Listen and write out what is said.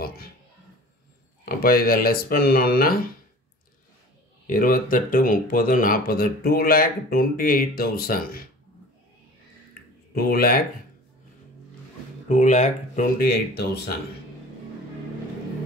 அப்போ இதை லெஸ் பண்ணோன்னா 28, 30, 40, 2,28,000, 2,28,000.